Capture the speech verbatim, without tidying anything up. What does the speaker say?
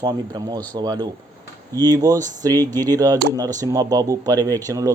స్వామి బ్రహ్మోత్సవాలు ఈవో శ్రీ గిరిరాజు నరసింహబాబు పర్యవేక్షణలో.